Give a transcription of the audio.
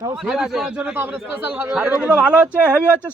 Service করার জন্য তো আমরা স্পেশাল ভাবে। সার্ভেগুলো ভালো হচ্ছে, হেভি হচ্ছে।